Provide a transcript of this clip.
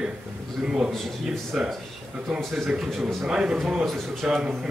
один одному, і все. На тому все і закінчилося. Має виконувати соціальну функцію.